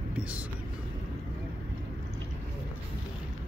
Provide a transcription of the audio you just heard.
Писают.